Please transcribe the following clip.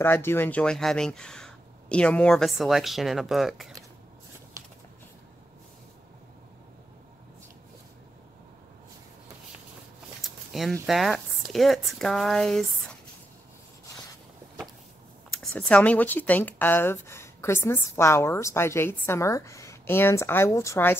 But I do enjoy having, you know, more of a selection in a book. And that's it, guys. So tell me what you think of Christmas Flowers by Jade Summer, and I will try